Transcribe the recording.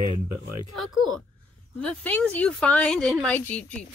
But like. Oh, cool. The things you find in my Jeep, Jeep.